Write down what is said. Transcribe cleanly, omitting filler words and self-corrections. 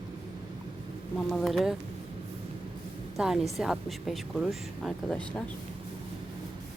Mamaları tanesi 65 kuruş arkadaşlar.